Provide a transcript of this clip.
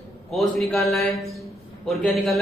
कोस निकालना है और क्या निकालना?